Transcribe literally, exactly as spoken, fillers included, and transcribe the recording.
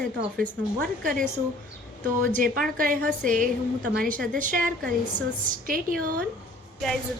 તો ઓફિસનું વર્ક કરીશું. તો જે પણ કંઈ હશે એ હું તમારી સાથે શેર કરીશ. સો stay tune guys.